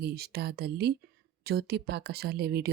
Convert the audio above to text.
ಇಷ್ಟ ಆದಲ್ಲಿ ಜ್ಯೋತಿ ಪಾಕಶಾಲೆ ವಿಡಿಯೋ.